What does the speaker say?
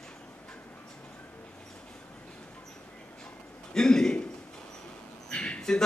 ಇಲ್ಲಿ ಸಿದ್ಧ.